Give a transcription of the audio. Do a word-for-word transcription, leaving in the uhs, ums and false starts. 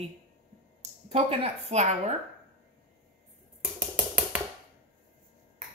Coconut flour.